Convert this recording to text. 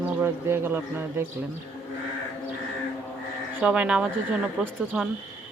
মোবারক দিয়ে গেল, আপনারা দেখলেন। সবাই নামাজের জন্য প্রস্তুত হন।